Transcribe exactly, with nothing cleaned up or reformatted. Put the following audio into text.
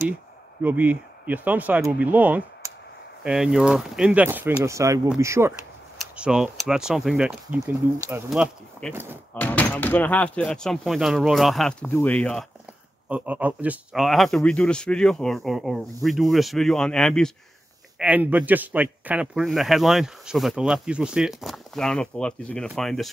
You'll be, your thumb side will be long, and your index finger side will be short. So that's something that you can do as a lefty, okay? Um, I'm gonna have to, at some point down the road, I'll have to do a, uh, a, a, a just, I'll have to redo this video or, or, or redo this video on ambis, and but just like kind of put it in the headline so that the lefties will see it. I don't know if the lefties are gonna find this.